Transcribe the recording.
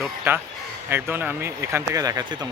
লোকটা একদম আমি এখান থেকে দেখাচ্ছি।